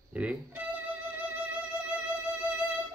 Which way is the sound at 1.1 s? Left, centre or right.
Centre.